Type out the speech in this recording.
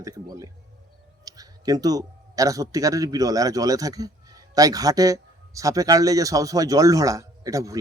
এদেরকে বলে। কিন্তু এরা সত্যিকারের বিরল, এরা জলে থাকে। তাই ঘাটে সাপে কাটলে যে সবসময় জল ঢোড়া, এটা ভুল।